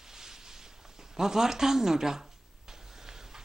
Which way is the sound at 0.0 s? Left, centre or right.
Centre.